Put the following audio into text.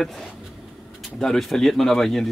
Dadurch verliert man aber hier in